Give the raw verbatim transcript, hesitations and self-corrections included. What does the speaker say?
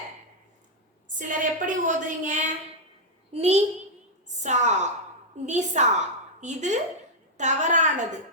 சிலர் எப்படி ஓதுறீங்க? நி சா, நிசா. இது தவறானது.